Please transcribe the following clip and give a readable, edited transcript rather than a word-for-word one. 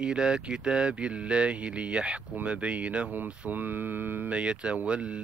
إلى كتاب الله ليحكم بينهم ثم يتولى.